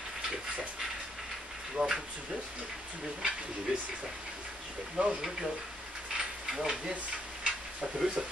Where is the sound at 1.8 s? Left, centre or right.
Right.